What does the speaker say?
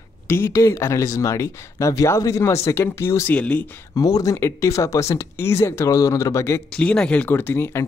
Detailed analysis ಮಾಡಿ ನಾವು ಯಾವ ರೀತಿ ನಮ್ಮ ಸೆಕೆಂಡ್ PUCಯಲ್ಲಿ ಮೋರ್ ದೆನ್ 85% ಈಸಿಯಾಗಿ ತಗೊಳ್ಳೋದು ಅನ್ನೋದ್ರ ಬಗ್ಗೆ ಕ್ಲೀನಾಗಿ ಹೇಳ್ಕೊಡ್ತೀನಿ. ಆ್ಯಂಡ್